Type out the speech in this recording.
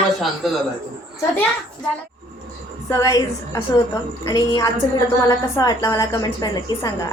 शांत झाला तो. सध्या. सो गाईज, असं होतं आणि आजचा व्हिडिओ तुम्हाला कसा वाटला मला कमेंट्समध्ये नक्की सांगा.